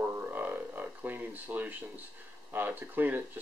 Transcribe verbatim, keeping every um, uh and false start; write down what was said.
uh, uh, cleaning solutions uh, to clean it. Just